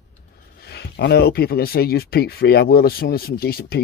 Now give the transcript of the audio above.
I know people are going to say use peat free. I will as soon as some decent